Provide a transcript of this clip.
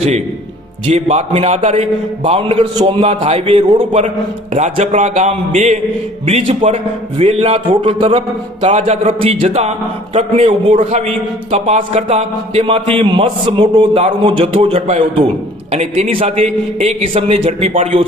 છે. જે બાતમીના આધારે ભાવનગર સોમનાથ હાઈવે રોડ ઉપર રાજપરા ગામ 2 બ્રિજ પર વેલનાથ હોટલ તરફ તળાજા તરફથી જતા ટ્રકને ઊભો રખાવી તપાસ કરતા તેમાંથી મસ્ત મોટો દારૂનો જથ્થો ઝડપાયો હતો અને તેની સાથે એક ઇસમને ઝડપી પાડ્યો.